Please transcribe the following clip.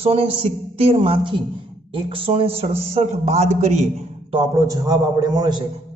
170માંથી 167 બાદ કરીએ તો આપણો જવાબ આપણે મળે છે.